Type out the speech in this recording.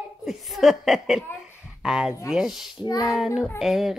ישראל, אז יש לנו ארץ.